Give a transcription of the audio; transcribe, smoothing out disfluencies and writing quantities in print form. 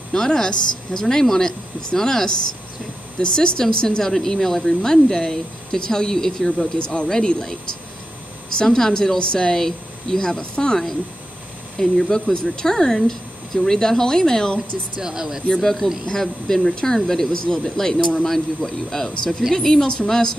Not us. Has her name on it. It's not us. Sure. The system sends out an email every Monday to tell you if your book is already late. Sometimes it'll say you have a fine and your book was returned. If you'll read that whole email, but you still owe it your book will have been returned, but it was a little bit late, and they'll remind you of what you owe. So if you're getting emails from us,